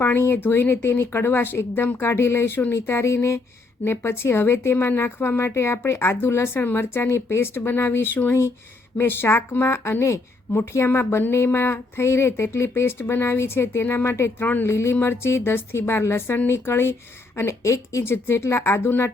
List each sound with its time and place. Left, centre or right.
0.0 s speech: left
14.7 s speech: left
17.3 s speech: left